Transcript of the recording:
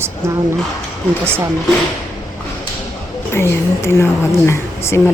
Nauna, yung kasama ko. Ayan, tinawag na. Si.